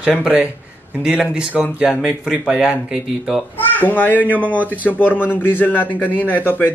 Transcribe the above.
Siyempre, hindi lang discount yan, may free pa yan kay Tito. Kung ayaw nyo mga otits yung forma ng grizzle natin kanina, ito pwede.